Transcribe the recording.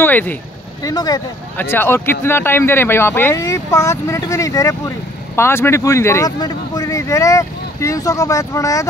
गए थे? तीनों गए थे। अच्छा, और कितना टाइम दे रहे हैं भाई वहाँ पे? भाई 5 मिनट भी नहीं दे रहे पूरी। 5 मिनट पूरी नहीं दे रहे? 5 मिनट भी पूरी नहीं दे रहे। 300 का बैच बनाया।